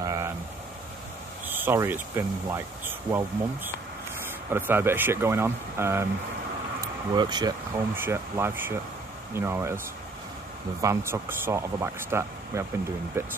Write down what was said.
Sorry it's been like 12 months. Had a fair bit of shit going on. Work shit, home shit, life shit. You know how it is. The van took sort of a back step. We have been doing bits.